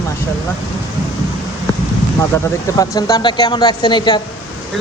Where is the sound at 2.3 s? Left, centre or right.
Centre.